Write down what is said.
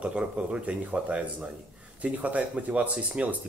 По которой тебе не хватает знаний. Тебе не хватает мотивации и смелости.